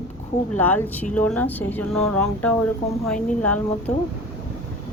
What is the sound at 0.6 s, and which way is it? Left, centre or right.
Speech, centre.